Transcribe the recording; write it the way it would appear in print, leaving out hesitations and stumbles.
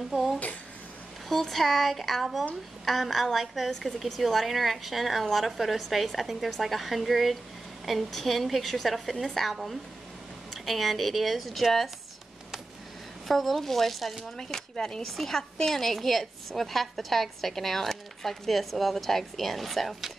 Simple pull tag album. I like those because it gives you a lot of interaction and a lot of photo space. I think there's like 110 pictures that'll fit in this album, and it is just for a little boy, so I didn't want to make it too bad. And you see how thin it gets with half the tags taken out, and then it's like this with all the tags in. So